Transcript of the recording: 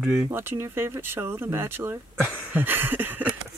Watching your favorite show, The Bachelor.